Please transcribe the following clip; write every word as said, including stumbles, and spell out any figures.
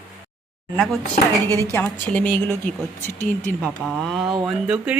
রান্না করছি, আর এদিকে দেখি আমার ছেলে মেয়েগুলো কী করছে। টিন টিন বাবা অন্ধকারে।